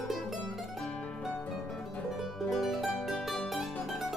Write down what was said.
(no speech)